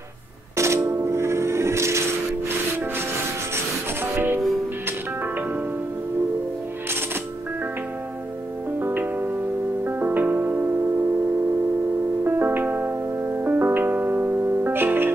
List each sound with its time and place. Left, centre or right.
0.6 s music: right
4.0 s music: right
8.7 s music: right
12.2 s music: right